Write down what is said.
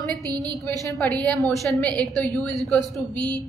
हमने तीन ही इक्वेशन पढ़ी है मोशन में, एक तो u is equals to v।